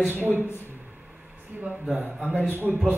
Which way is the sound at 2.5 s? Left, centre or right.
Right.